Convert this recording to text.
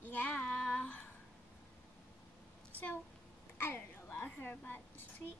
Yeah. So, I don't know about her, but she